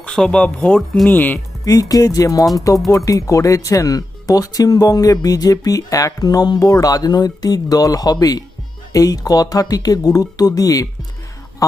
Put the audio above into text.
Lok Sabha vote নিয়ে পিকে যে মন্তব্যটি করেছেন, পশ্চিমবঙ্গে বিজেপি এক নম্বর রাজনৈতিক দল হবে, এই কথাটিকে গুরুত্ব দিয়ে।